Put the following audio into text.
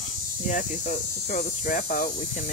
Yeah, if you throw the strap out, we can